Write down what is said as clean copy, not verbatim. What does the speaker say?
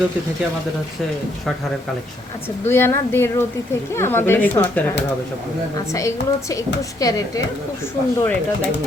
থেকে আমাদের হচ্ছে শর্ট হারের কালেকশন। আচ্ছা, 2 আনা 1.5 রতি থেকে আমাদের 21 ক্যারেটের হবে সবগুলো। আচ্ছা, এগুলো হচ্ছে 21 ক্যারেটের, খুব সুন্দর এটা দেখেন।